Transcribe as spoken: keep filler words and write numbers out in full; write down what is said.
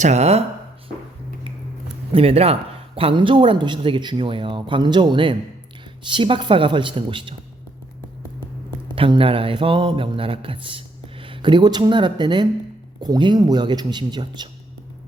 자, 얘들아, 광저우란 도시도 되게 중요해요. 광저우는 시박사가 설치된 곳이죠. 당나라에서 명나라까지. 그리고 청나라 때는 공행무역의 중심지였죠.